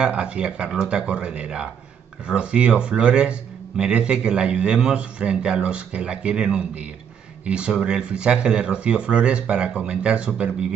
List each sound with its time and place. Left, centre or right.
0.0 s a man's voice: right